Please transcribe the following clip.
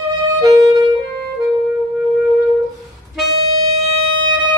(no speech)